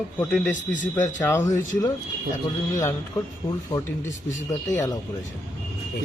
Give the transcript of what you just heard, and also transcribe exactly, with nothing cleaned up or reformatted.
Fourteen days PCPR চাওয়া হয়েছিল, accordingly learned court full fourteen days পিসিপিআরটাই allow করেছে।